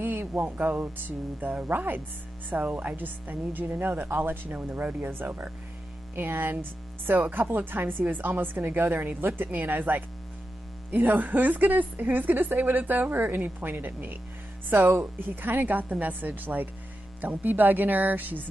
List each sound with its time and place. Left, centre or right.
0.0 s a woman's voice: right